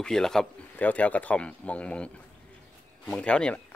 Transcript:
พี้ล่ะครับ แถวแถวกระท่อม หม่องแถวนี่แหละ